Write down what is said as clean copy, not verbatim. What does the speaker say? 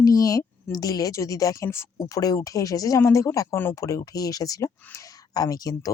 নিয়ে দিলে যদি দেখেন উপরে উঠে এসেছে, যেমন দেখুন এখন উপরে উঠেই এসেছিলো, আমি কিন্তু।